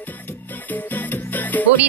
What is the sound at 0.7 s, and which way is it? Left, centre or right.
Music, left.